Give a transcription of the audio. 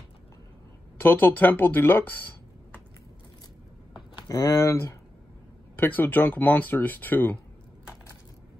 Total Temple Deluxe. And Pixel Junk Monsters 2.